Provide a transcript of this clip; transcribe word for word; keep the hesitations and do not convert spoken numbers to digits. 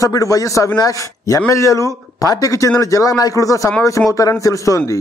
సభ్యుడు వైఎస్ అవినాష్, ఎమ్మెల్యేలు, పార్టీకి చెందిన జిల్లా నాయకులతో సమావేశమవుతారని తెలుస్తోంది.